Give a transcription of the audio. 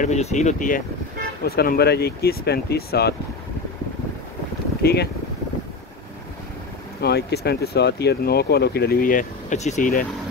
पे जो सील होती है उसका नंबर है जी 21357, ठीक है। हाँ 21357, ये नोक वालों की डली हुई है, अच्छी सील है।